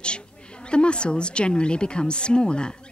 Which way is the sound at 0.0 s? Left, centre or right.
Left.